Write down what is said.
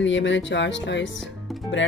लिए मैंने 4 slice bread.